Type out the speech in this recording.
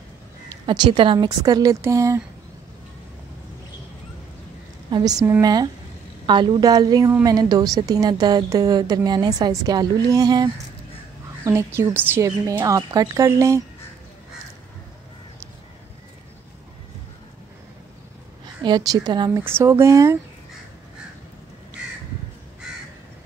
अच्छी तरह मिक्स कर लेते हैं। अब इसमें मैं आलू डाल रही हूँ। मैंने 2 से 3 अदद दरमियाने साइज़ के आलू लिए हैं। उन्हें क्यूब्स शेप में आप कट कर लें। ये अच्छी तरह मिक्स हो गए हैं।